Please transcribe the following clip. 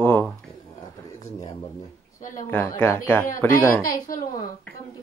ओ। का, का, का, भतिचा।